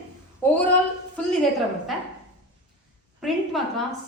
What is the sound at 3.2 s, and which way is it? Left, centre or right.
Speech, centre.